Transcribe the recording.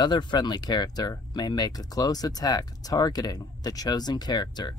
Other friendly character may make a close attack targeting the chosen character.